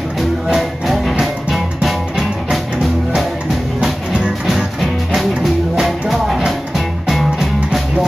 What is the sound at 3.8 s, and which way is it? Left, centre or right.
Music, centre.